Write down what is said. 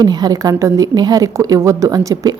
నిహారిక అంటుంది. నిహారికకు ఇవ్వద్దు అని చెప్పి.